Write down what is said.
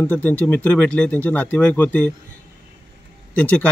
नंतर त्यांचे मित्र भेटले, त्यांचे नातेवाईक होते, त्यांचे.